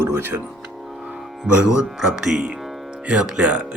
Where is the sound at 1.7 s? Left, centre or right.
Centre.